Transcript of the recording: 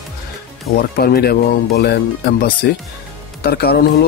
Work permit এবং বলেন embassy. তার কারণ হলো